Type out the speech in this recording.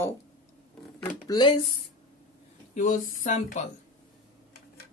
Replace your sample.